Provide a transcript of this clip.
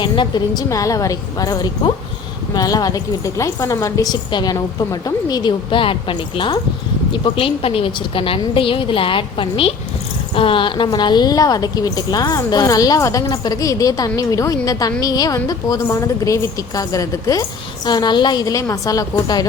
எண்ணெய் பிரிஞ்சு மேலே வர வரைக்கும் நல்லா வதக்கி விட்டுக்கலாம். இப்போ நம்ம டிஷ்ஷுக்கு தேவையான உப்பு மட்டும், மீதி உப்பை ஆட் பண்ணிக்கலாம். இப்போ க்ளீன் பண்ணி வச்சுருக்க நண்டையும் இதில் ஆட் பண்ணி நம்ம நல்லா வதக்கி விட்டுக்கலாம். அந்த நல்லா வதங்கின பிறகு இதே தண்ணி விடும். இந்த தண்ணியே வந்து போதுமானது கிரேவி திக்காகிறதுக்கு. நல்லா இதிலே மசாலா கோட்டாயிடும்.